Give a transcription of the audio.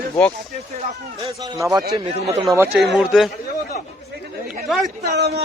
Box নামাচ্ছে, মেশিনপত্র নামাচ্ছে এই মুহূর্তে।